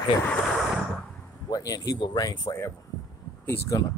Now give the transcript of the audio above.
Heaven, wherein he will reign forever. He's going to